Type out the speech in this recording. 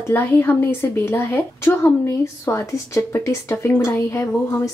पतला ही हमने इसे बेला है। जो हमने स्वादिष्ट चटपटी स्टफिंग बनाई है वो हम।